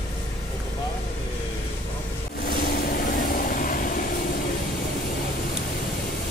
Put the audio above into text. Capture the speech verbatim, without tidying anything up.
Og på varerne.